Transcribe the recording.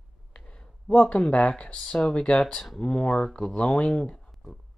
Welcome back. So we got more glowing.